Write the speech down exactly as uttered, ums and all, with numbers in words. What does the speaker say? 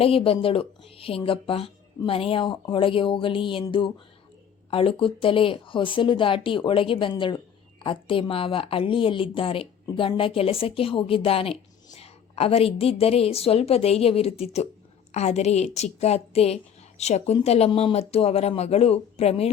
ಒಳಗೆ ಬಂದಳು. ಹೆಂಗಪ್ಪ ಮನೆಯ ಒಳಗೆ ಹೋಗಲಿ ಎಂದು ಅಳುಕುತ್ತಲೇ ಹೊಸಲು ದಾಟಿ ಒಳಗೆ ಬಂದಳು. ಅತ್ತೆ ಮಾವ ಹಳ್ಳಿಯಲ್ಲಿದ್ದಾರೆ. ಗಂಡ ಕೆಲಸಕ್ಕೆ ಹೋಗಿದ್ದಾನೆ. ಅವರಿದ್ದಿದ್ದರೆ ಸ್ವಲ್ಪ ಧೈರ್ಯವಿರುತ್ತಿತ್ತು. ಆದರೆ ಚಿಕ್ಕ ಅತ್ತೆ ಶಕುಂತಲಮ್ಮ ಮತ್ತು ಅವರ ಮಗಳು ಪ್ರಮೀಳಾ.